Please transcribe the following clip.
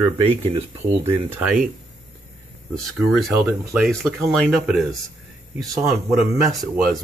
Bacon just pulled in tight. The skewers held it in place. Look how lined up it is. You saw what a mess it was.